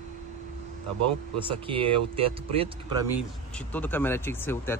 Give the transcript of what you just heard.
Tá bom? Esse aqui é o teto preto, que pra mim, de toda caminhonete tinha que ser o teto.